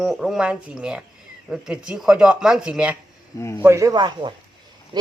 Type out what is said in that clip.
ลงมาจังซี่แหม่มันเป็นสีคอยาะมาจังซี่แหม่ ข่อยเลยว่าห่วย